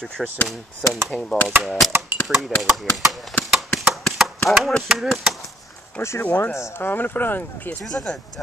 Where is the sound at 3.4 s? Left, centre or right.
Centre.